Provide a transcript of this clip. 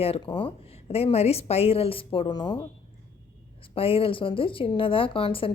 இருக்கும். அதே மாதிரி ஸ்பைரல்ஸ் போடணும். ஸ்பைரல்ஸ் வந்து சின்னதாக.